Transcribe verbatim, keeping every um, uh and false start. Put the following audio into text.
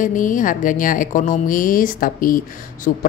Nih harganya ekonomis tapi super.